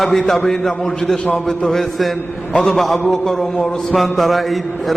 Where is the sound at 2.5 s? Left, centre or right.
Centre.